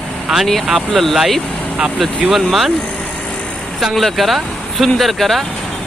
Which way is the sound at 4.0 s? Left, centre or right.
Centre.